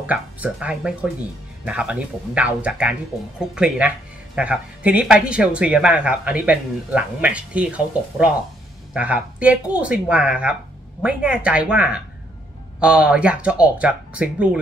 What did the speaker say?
กับเสือใต้ไม่ค่อยดีนะครับ อันนี้ผมเดาจากการที่ผมคลุกคลีนะครับ ทีนี้ไปที่เชลซีกันบ้างครับ อันนี้เป็นหลังแมตช์ที่เขาตกรอบนะครับ เตียโก้ซินวาครับ ไม่แน่ใจว่า อยากจะออกจากสิงห์บลู